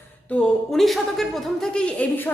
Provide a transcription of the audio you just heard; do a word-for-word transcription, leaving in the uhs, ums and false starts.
তো উনিশ শতকের প্রথম থেকেই এই বিষয়।